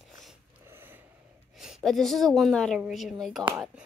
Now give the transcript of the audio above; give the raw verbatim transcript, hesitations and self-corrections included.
But this is the one that I originally got.